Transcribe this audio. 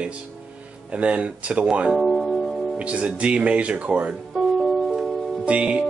And then to the 1, which is a D major chord. D,